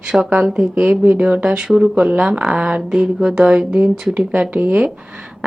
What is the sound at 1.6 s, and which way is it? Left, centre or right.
Speech, centre.